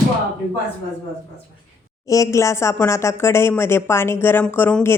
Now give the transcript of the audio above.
बापरे, बस बस बस बस बस. एक ग्लास आपण आता कढईमध्ये पाणी गरम करून घेत.